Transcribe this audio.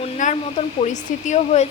বন্যার মতন পরিস্থিতিও হয়েছে।